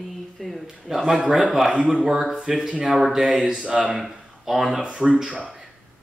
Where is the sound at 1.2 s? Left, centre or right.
Right.